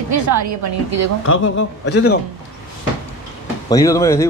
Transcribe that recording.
इतनी सारी है पनीर की, देखो। खाओ खाओ खाओ, अच्छे से खाओ। पनीर तो तुम्हें वैसे ही।